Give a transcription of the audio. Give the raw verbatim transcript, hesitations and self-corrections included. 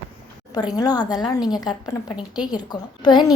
போகிறீங்களோ அதெல்லாம் நீங்கள் கற்பனை பண்ணிக்கிட்டே இருக்கணும். இப்போ.